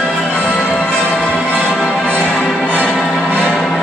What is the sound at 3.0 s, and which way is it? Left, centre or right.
Music, centre.